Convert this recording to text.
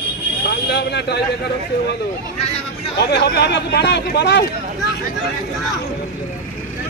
ছাড়লে হবে না, টাই ব্রেকার হচ্ছে ভালো। হবে হবে হবে, ওকে বাড়াও, ওকে বাড়াও।